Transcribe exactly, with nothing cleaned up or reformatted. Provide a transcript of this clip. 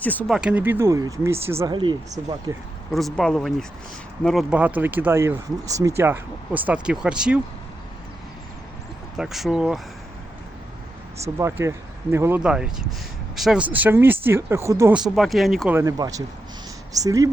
Ці собаки не бідують. В місті взагалі собаки розбаловані. Народ багато викидає в сміття остатків харчів. Так що собаки не голодають. Ще в, ще в місті худого собаки я ніколи не бачив. В селі.